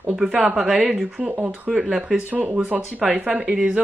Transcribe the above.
On peut faire un parallèle du coup entre la pression ressentie par les femmes et les hommes.